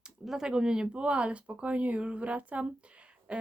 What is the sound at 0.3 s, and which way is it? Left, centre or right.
Speech, centre.